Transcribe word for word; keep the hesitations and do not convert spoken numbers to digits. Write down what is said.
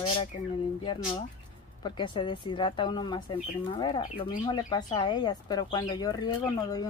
Que en el invierno, ¿va? Porque se deshidrata uno más en primavera. Lo mismo le pasa a ellas, pero cuando yo riego no doy